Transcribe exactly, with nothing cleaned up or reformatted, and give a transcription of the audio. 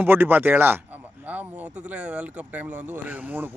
போட்டி பார்த்தீங்களா? ஆமாம், நான் மொத்தத்தில் வேர்ல்டு கப் டைமில் வந்து ஒரு மூணு.